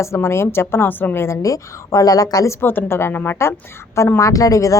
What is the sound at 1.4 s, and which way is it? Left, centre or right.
Speech, left.